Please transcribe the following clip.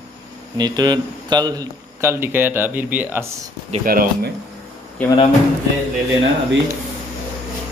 नहीं तो कल दिखाया था, फिर भी आज दिखा रहा हूँ मैं। कैमरा मैन से ले लेना अभी।